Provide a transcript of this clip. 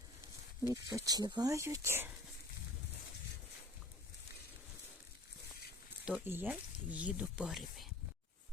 Відпочивають. То і я їду по гриби.